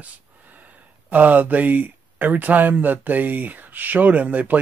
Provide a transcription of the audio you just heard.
Every time that they showed him, they played.